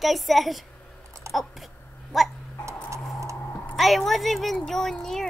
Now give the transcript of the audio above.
I said. Oh, what? I wasn't even going near.